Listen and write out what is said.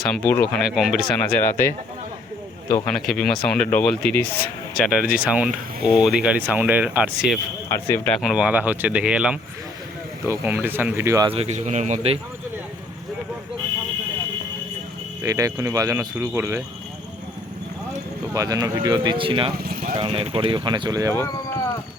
শ্যামপুর, ওখানে কম্পিটিশান আছে রাতে। তো ওখানে খেপিমা সাউন্ডের 33, চ্যাটার্জি সাউন্ড ও অধিকারী সাউন্ডের আরসিএফটা এখনও বাঁধা হচ্ছে, দেখে এলাম। তো কম্পিটিশান ভিডিও আসবে কিছুক্ষণের মধ্যেই। তো এটা এক্ষুনি বাজানো শুরু করবে। তো বাজানো ভিডিও দিচ্ছি না, কারণ এরপরেই ওখানে চলে যাব।